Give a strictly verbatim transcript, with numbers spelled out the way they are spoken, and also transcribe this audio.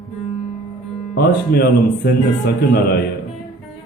Açmayalım seninle sakın arayı.